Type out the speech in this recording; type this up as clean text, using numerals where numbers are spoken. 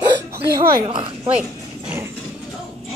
Okay, hold on. Wait.